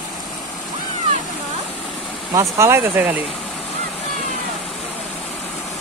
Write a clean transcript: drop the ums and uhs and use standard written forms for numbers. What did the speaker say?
মাছ ফালাইতেছে খালি।